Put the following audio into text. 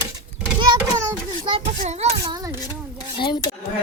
Ke ko na sai pa ro la la ro.